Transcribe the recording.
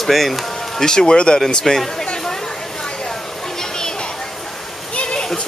Spain. You should wear that in Spain. It's